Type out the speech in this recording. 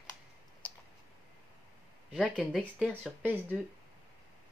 Jak and Daxter sur PS2.